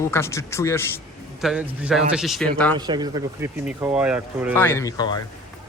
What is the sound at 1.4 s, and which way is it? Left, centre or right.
Speech, centre.